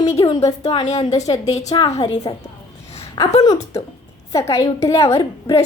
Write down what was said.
घेऊन बसतो आणि अंधश्रद्धेच्या आहारी जातो. आपण उठतो, सकाळी उठल्यावर ब्रश.